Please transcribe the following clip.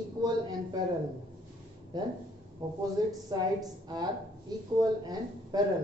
Equal and parallel. Then opposite sides are equal and parallel.